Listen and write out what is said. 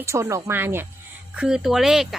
ชนออกมาเนี่ย คือตัวเลขอะ